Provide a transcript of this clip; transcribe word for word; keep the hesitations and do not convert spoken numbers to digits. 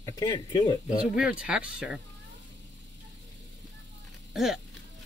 I can't chew it, but It's a weird texture. Ugh.